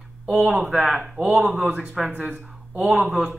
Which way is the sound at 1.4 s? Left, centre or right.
Right.